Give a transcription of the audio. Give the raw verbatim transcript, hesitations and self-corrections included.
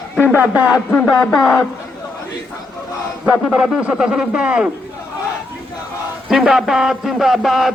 জিন্দাবাদ, জিন্দাবাদ। জাতীয়তাবাদী স্বেচ্ছাসেবক দল জিন্দাবাদ, জিন্দাবাদ।